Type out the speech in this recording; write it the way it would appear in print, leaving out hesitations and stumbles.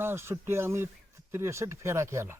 सुट्टी आम्ही 63 फेरा केला.